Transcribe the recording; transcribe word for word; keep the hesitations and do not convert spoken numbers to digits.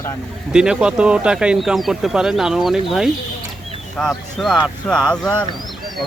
দিনে কত টাকা ইনকাম করতে পারেন আনুমানিক ভাই? সাতশো, আটশো, হাজার।